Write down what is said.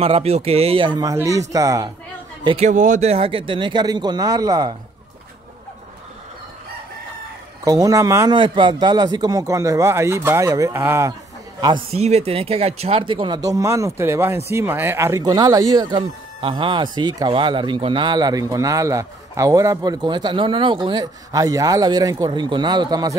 Más rápido que ella, es más lista. Es que vos tenés que arrinconarla. Con una mano espantarla así como cuando se va, ahí vaya, ve. Ah, así ve, tenés que agacharte con las dos manos, te le vas encima. Arrinconarla ahí. Ajá, sí, cabal, arrinconala, arrinconala. Ahora con esta, no, no, no, con esta, allá la hubieras arrinconado, está más cerca.